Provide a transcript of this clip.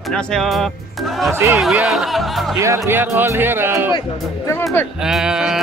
안녕하세요. See, we are all here.